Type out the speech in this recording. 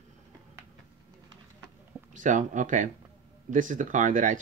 So, okay. This is the card that I